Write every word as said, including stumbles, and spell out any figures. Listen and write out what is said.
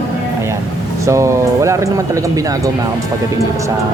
Ayan. So, wala rin naman talagang binago, mga kams, pagdating dito sa